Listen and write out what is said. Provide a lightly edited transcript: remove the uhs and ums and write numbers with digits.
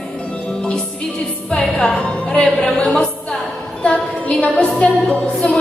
І світить спека ребрами моста. Так, Ліна Костенко.